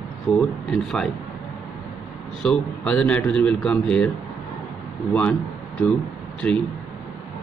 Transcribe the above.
4 and 5. So other nitrogen will come here, 1 2 3.